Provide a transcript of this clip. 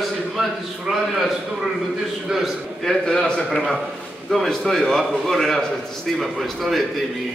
Josip Mandić, Franjevac, Dubrovniku 1900. Eto, ja sam prema tome stoji ovako gore, ja se s njima poistovjetim i